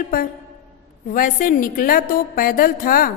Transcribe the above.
पर। वैसे निकला तो पैदल था।